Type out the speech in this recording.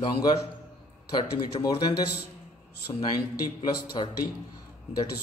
Longer, 30 meter more than this. So 90 plus 30, that is